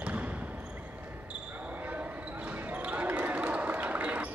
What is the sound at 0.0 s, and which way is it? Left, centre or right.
Basketball bounce, right.